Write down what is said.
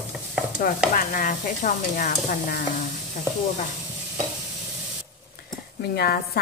Rồi các bạn sẽ cho mình phần cà chua vào. Mình.